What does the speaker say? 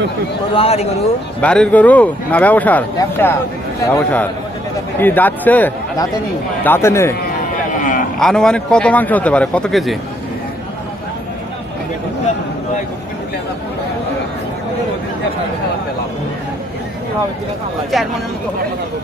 গরু আমারই গরু। বাড়ির গরু না ব্যবসার? ব্যবসা। ব্যবসার। কি দাঁতছে? দাঁতে নেই। দাঁতে নেই। আনুমানিক কত মাংস হতে পারে, কত কেজি? 4 মনের মতো হবে।